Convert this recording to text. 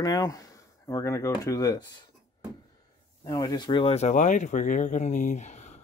Now, and we're going to go to this. Now I just realized I lied. We're going to need